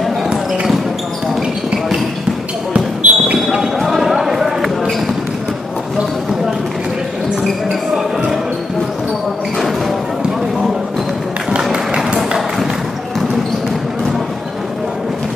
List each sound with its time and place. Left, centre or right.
2.7 s basketball bounce: right
3.5 s basketball bounce: centre
11.7 s music: centre